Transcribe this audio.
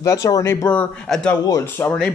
That's our neighbor at the woods. Our neighbor.